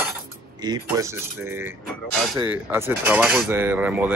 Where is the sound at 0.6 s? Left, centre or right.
Centre.